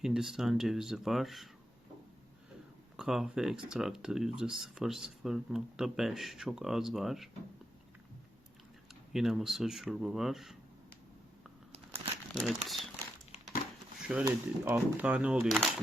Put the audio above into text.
Hindistan cevizi var. Kahve ekstraktı %00.5, çok az var. Yine mısır şurubu var. Evet. Şöyle 6 tane oluyor.